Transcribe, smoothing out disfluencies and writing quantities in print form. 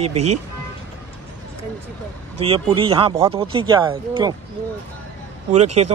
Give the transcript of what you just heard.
ये भी तो ये पूरी यहाँ बहुत होती क्या है? क्यों पूरे खेतों?